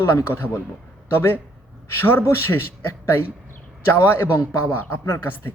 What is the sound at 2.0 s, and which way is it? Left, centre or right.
Speech, left.